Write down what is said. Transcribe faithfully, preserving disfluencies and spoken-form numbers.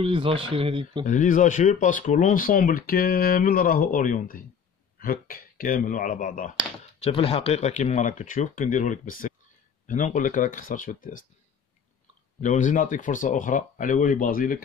Les hachures هذيك. Les hachures parce que l'ensemble كامل راهو orienté هك كامل على بعضه. حتى في الحقيقة كيما راك تشوف كنديره لك بالسك هنا نقول لك راك خسرت في ال test. لو نزيد نعطيك فرصة أخرى على والي بازي لك.